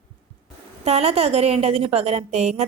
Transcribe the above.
തല തകരേണ്ടതിനു പകരം തേങ്ങ.